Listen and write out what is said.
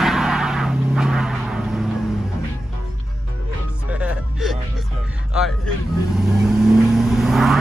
What was that? All right, let's go. All right, hit it.